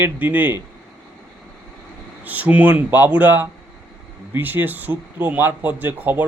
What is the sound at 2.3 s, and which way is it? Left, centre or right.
Speech, centre.